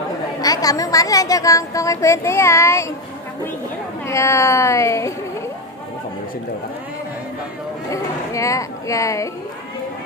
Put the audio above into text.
Ai cầm miếng bánh lên cho con quay phim tí ơi. Rồi. Phòng vệ sinh đâu? Dạ, rồi.